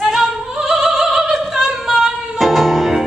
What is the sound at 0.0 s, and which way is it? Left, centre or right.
Opera, centre.